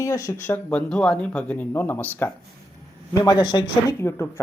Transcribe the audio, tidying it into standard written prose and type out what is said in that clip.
प्रिय शिक्षक बंधू आणि भगिनींनो, नमस्कार. मी माझ्या शैक्षणिक यूट्यूब.